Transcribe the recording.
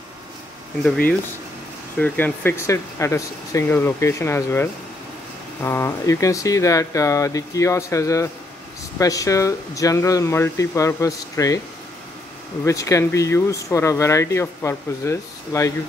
in the wheels, so you can fix it at a single location as well. You can see that the kiosk has a special general multi-purpose tray which can be used for a variety of purposes. Like you